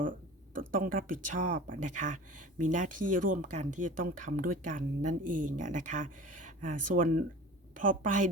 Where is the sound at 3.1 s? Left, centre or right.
Right.